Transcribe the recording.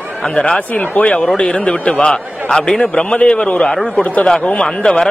அந்த ராசியில் போய் அவரோடு இருந்து விட்டு வா அப்படின்னு பிரம்மதேவர் ஒரு அருள் கொடுத்ததாகவும் அந்த வர.